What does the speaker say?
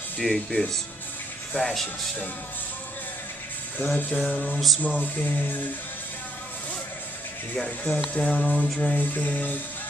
Dig this. Fashion statement. Cut down on smoking. You gotta cut down on drinking.